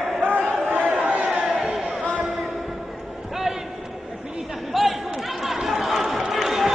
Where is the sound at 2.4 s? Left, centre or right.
Centre.